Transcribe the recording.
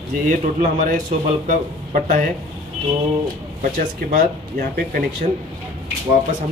ये टोटल हमारे 100 बल्ब का पट्टा है, तो 50 के बाद यहाँ पे कनेक्शन वापस हम।